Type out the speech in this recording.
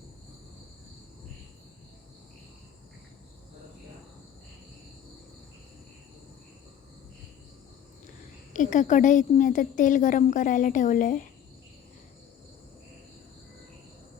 एका कढईत मी आता तेल गरम करायला ठेवलं आहे.